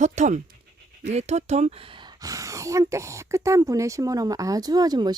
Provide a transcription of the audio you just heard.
토톰, 이 토톰 하얀 깨끗한 분에 심어놓으면 아주 아주